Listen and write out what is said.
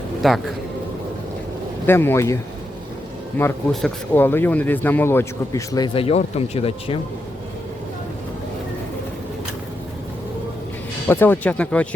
Так. Де мої? Маркусик з Олею? Вони десь на молочку пішли за йогуртом чи за чим. Оце от, чесно кажучи,